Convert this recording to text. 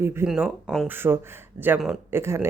বিভিন্ন অংশ, যেমন এখানে।